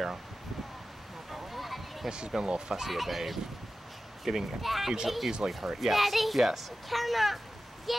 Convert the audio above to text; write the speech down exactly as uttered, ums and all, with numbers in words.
Yeah, she's been a little fussy at Dave. Getting easily hurt. Yes. Daddy, Yes. Cannot get.